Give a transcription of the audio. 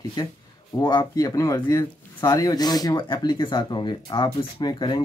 ठीक है, वो आपकी अपनी मर्ज़ी है, सारे हो जाएंगे लेकिन वो एप्ली के साथ होंगे। आप इसमें करेंगे।